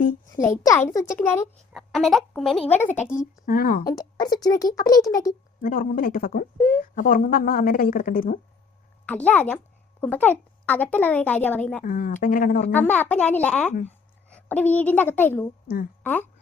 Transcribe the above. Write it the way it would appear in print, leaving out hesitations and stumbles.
Light അതിന്റെ സ്വിച്ചൊക്കെ ഞാൻ അമ്മേന്റെ കുമ്മേനെ ഇവിടെ സെറ്റാക്കി. ആണോ? എന്നിട്ട് ഒരു സ്വിച്ച് നോക്കി, അപ്പൊ ലൈറ്റ് ഉണ്ടാക്കി. എന്നിട്ട് ഉറങ്ങുമ്പോൾ ലൈറ്റ് ഓഫ് ആക്കും. അപ്പോൾ ഉറങ്ങുമ്പോൾ അമ്മ അമ്മേന്റെ കയ്യിൽ കിടക്കണ്ടിരുന്നു. അല്ല, ഞാൻ കുമ്പക്ക അകത്തുള്ള കാര്യമാണ് പറയുന്നത്. ആ, അപ്പൊ എങ്ങനെ കണ്ണൻ ഉറങ്ങുക? അമ്മ, അപ്പൊ ഞാനില്ല ഒരു വീടിന്റെ അകത്തായിരുന്നു.